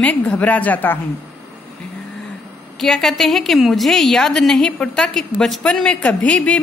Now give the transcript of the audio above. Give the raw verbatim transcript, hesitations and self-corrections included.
मैं घबरा जाता हूँ। क्या कहते हैं कि मुझे याद नहीं पड़ता कि बचपन में कभी भी।